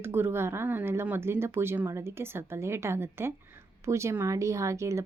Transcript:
ಗುರುವಾರ ನಾನೆಲ್ಲ ಮೊದಲಿಂದ ಪೂಜೆ ಮಾಡೋದಕ್ಕೆ ಸ್ವಲ್ಪ ಲೇಟ್ ಆಗುತ್ತೆ. ಪೂಜೆ ಮಾಡಿ ಹಾಗೆ ಎಲ್ಲ.